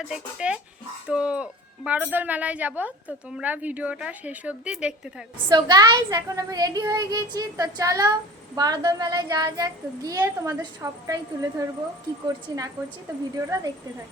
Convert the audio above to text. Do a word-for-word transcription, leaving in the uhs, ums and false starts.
দেখতে। তো বারোদোল মেলায় যাব, তো তোমরা ভিডিওটা শেষ অবধি দেখতে থাকো। সো গাইজ, এখন আমি রেডি হয়ে গেছি, তো চলো বারোদোল মেলায় যাওয়া যাক। তো গিয়ে তোমাদের সবটাই তুলে ধরবো, কি করছি না করছি, তো ভিডিওটা দেখতে থাকো।